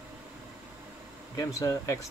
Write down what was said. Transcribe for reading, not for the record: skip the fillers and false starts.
GameSir X.